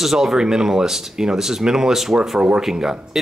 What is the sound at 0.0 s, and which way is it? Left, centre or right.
Speech, centre.